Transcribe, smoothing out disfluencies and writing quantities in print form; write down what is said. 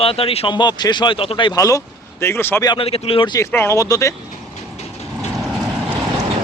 তাড়াতাড়ি সম্ভব শেষ হয় ততটাই ভালো। তো এগুলো সবই আপনাদেরকে তুলে ধরছি এক্সপ্লোর অনবদ্যতে।